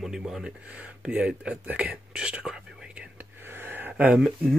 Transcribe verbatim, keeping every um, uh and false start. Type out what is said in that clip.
Money, wasn't it? But yeah, again, just a crappy weekend. Um,